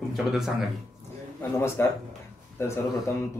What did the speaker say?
तुमच्याबद्दल सांगा की. नमस्कार. तर सर्वप्रथम.